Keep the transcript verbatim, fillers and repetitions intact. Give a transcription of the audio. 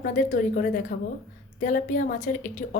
আপনাদের তৈরি করে দেখাবো তেলাপিয়া মাছের একটি।